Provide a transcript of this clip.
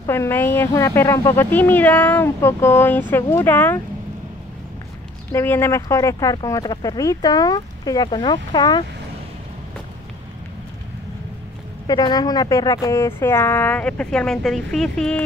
Pues May es una perra un poco tímida, un poco insegura. Le viene mejor estar con otros perritos que ya conozca. Pero no es una perra que sea especialmente difícil.